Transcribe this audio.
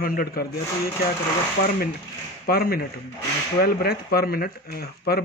100 कर दिया, तो ये क्या करेगा, पर minute 12 breath पर मिनट पर।